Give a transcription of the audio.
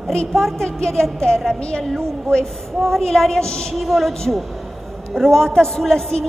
Riporta il piede a terra, mi allungo e fuori l'aria, scivolo giù. Ruota sulla sinistra.